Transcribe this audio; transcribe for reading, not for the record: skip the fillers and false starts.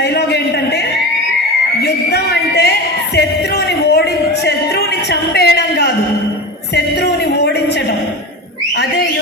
Dialogue ఏంటంటే, యుద్ధం అంటే శత్రువుని చంపేయడం కాదు, శత్రువుని ఓడించడం. అదే.